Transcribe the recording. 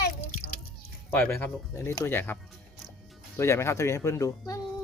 ปล่อยไปครับลูกอันนี้ตัวใหญ่ครับ ตัวใหญ่ไหมครับทวีให้เพื่อนดู มัน